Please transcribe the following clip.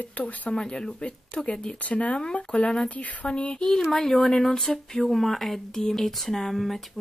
Questa maglia a lupetto che è di H&M, collana Tiffany. Il maglione non c'è più, ma è di H&M, tipo.